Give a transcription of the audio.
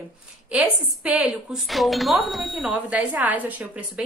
Esse espelho custou R$ 9,99, R$ 10, eu achei o preço bem